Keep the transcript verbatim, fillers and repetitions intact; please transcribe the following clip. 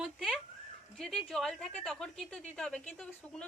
মধ্যে যদি জল থাকে তখন কিন্তু দিতে হবে, কিন্তু শুকনো।